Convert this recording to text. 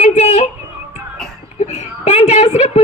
त्यांच्या अश्रू.